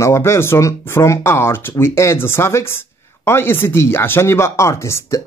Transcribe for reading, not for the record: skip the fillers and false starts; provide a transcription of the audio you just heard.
أو a person from art, we add the suffix ist عشان يبقى artist.